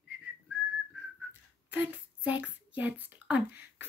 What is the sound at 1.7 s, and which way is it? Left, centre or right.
Female singing, right.